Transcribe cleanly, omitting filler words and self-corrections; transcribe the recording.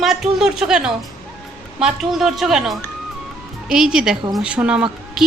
মা চুল ধরছো কেন? মা চুল ধরছো কেন? এই যে দেখো আমার সোনা মা কি।